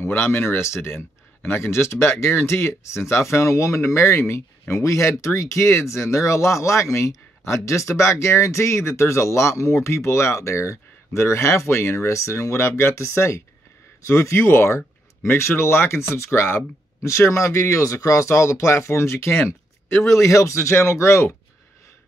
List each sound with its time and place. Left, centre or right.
0.0 s speech: left